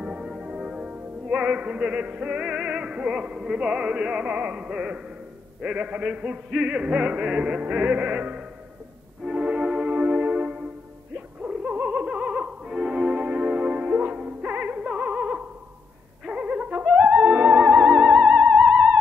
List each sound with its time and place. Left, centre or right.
0.0 s music: centre